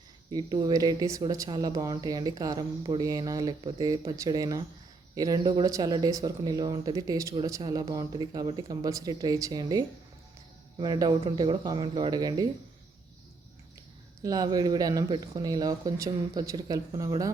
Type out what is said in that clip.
ఈ 2 వెరైటీస్ కూడా చాలా బాగుంటాయండి. కారం పొడి అయినా లేకపోతే పచ్చడి అయినా ఈ రెండు కూడా చాలా డేస్ వరకు నిల్వ ఉంటుంది. టేస్ట్ కూడా చాలా బాగుంటుంది. కాబట్టి కంపల్సరీ ట్రై చేయండి. ఏమైనా డౌట్ ఉంటే కూడా కామెంట్లో అడగండి. ఇలా వేడివేడి అన్నం పెట్టుకొని ఇలా కొంచెం పచ్చడి కలుపుకున్నా కూడా.